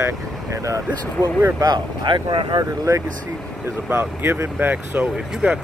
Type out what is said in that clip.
And this is what we're about. iGrind Harder Legacy is about giving back. So if you got